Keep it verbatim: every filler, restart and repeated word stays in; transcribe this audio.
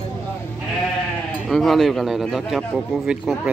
Valeu, galera. Daqui a pouco o vídeo completo.